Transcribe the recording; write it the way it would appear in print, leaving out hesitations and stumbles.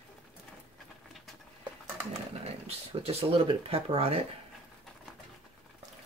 And I'm just with just a little bit of pepper on it.